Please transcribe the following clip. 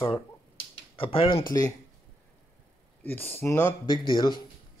Apparently it's not big deal.